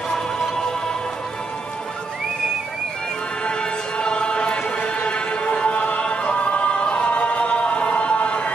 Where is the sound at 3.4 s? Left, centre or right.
Left.